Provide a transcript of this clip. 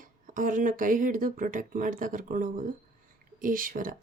ಅವರನ್ನು ಕೈ ಹಿಡಿದು ಪ್ರೊಟೆಕ್ಟ್ ಮಾಡ್ತಾ ಕರ್ಕೊಂಡು ಹೋಗೋದು ಈಶ್ವರ.